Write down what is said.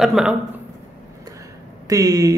Ất Mão. Thì